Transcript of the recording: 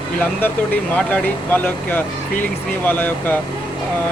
వీళ్ళందరితోటి మాట్లాడి వాళ్ళ యొక్క ఫీలింగ్స్ని, వాళ్ళ యొక్క